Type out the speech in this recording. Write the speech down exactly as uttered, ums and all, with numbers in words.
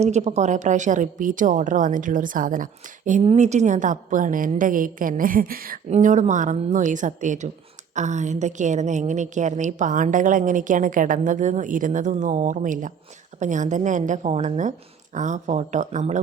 എനിക്കിപ്പോൾ കുറേ പ്രാവശ്യം റിപ്പീറ്റ് ഓർഡർ വന്നിട്ടുള്ളൊരു സാധനമാണ്. എന്നിട്ട് ഞാൻ തപ്പുകയാണ് എന്റെ കേക്ക് തന്നെ. എന്നോട് മറന്നുപോയി സത്യമായിട്ടും. ആ എന്തൊക്കെയായിരുന്നു, എങ്ങനെയൊക്കെയായിരുന്നു, ഈ പാണ്ടകൾ എങ്ങനെയൊക്കെയാണ് കിടന്നത് ഇരുന്നതൊന്നും ഓർമ്മയില്ല. അപ്പം ഞാൻ തന്നെ എന്റെ ഫോണിൽ നിന്ന് ആ ഫോട്ടോ നമ്മൾ.